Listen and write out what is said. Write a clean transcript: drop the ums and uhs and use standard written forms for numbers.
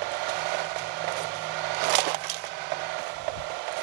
(no speech)